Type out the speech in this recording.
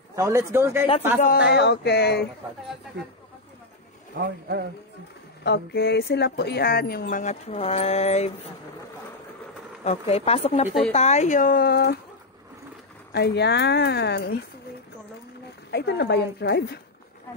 So let's go, guys. Pasok Let's go. tayo. Okay. Okay, sila po yan, yung mga tribe. Okay, pasok na po tayo. Ayan. Ay, ito na ba yung tribe?